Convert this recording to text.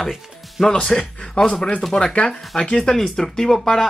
No lo sé. Vamos a poner esto por acá. Aquí está el instructivo para